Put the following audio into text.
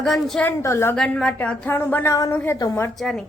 લગન છે ને, તો લગન માટે અથાણું બનાવવાનું છે, તો મરચાની.